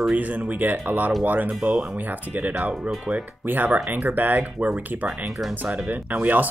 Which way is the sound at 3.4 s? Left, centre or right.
Right.